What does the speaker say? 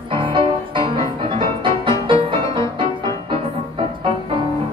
(no speech)